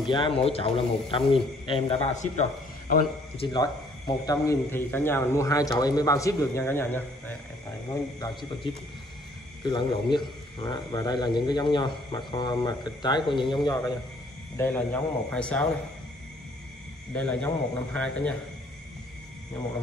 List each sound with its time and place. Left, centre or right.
0.1 s a man's voice: centre
14.6 s a man's voice: centre
17.1 s a man's voice: centre